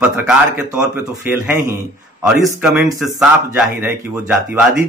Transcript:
पत्रकार के तौर पे तो फेल हैं ही, और इस कमेंट से साफ जाहिर है कि वो जातिवादी।